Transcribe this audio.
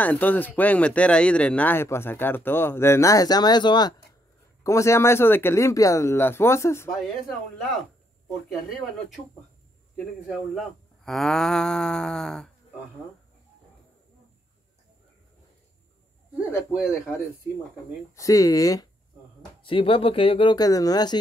Entonces pueden meter ahí drenaje para sacar todo. Drenaje se llama eso, va. ¿Cómo se llama eso de que limpia las fosas? Vaya, es a un lado, porque arriba no chupa. Tiene que ser a un lado. Ah. Ajá. Se le puede dejar encima también. Sí. Ajá. Sí, pues porque yo creo que de nuevo así.